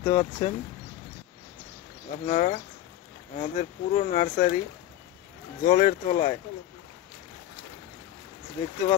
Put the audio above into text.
দেখতে পাচ্ছেন আপনারা, আমাদের পুরো নার্সারি জলের তলায় দেখতে।